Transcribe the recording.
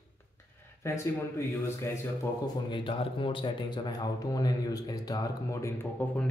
Friends, you want to use guys your Pocophone guys dark mode settings of how to on and use guys dark mode in Pocophone.